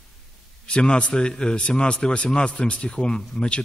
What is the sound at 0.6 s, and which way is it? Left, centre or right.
A man's voice, centre.